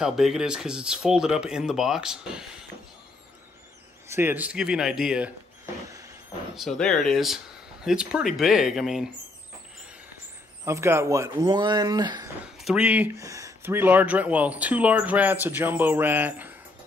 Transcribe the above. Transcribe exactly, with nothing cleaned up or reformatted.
How big it is, because it's folded up in the box. So yeah, just to give you an idea. So there it is. It's pretty big. I mean, I've got what, one, three, three large rat, well, two large rats, a jumbo rat.